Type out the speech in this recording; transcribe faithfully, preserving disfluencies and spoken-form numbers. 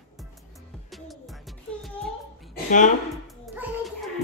Huh?